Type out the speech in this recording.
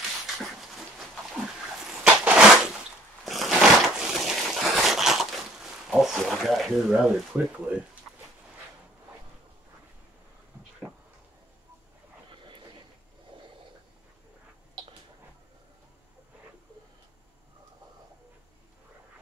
Also, I got here rather quickly.